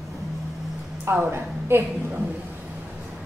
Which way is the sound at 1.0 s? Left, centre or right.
Right.